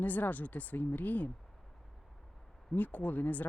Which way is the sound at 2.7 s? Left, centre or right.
Left.